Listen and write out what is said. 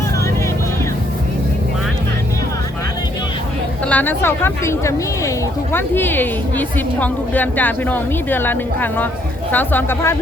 ตลาดนัดเช้าคำปิงจะมีทุกวันที่ 20 ของทุกเดือนจ้าพี่น้องมีเดือนละหนึ่งครั้งเนาะสาวสอนกับพา